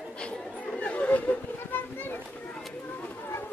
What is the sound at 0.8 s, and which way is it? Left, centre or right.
Chatter, left.